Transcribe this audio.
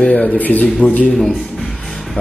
Des physiques body, non.